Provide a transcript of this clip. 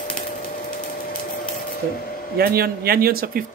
So, yan yun sa 50.